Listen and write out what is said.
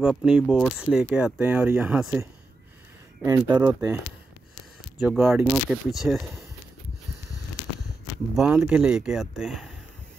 अपनी बोट्स लेके आते हैं और यहाँ से एंटर होते हैं, जो गाड़ियों के पीछे बांध के लेके आते हैं।